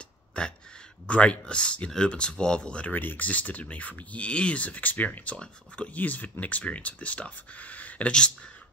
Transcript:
That greatness in urban survival that already existed in me from years of experience. I've got years of experience of this stuff. And it just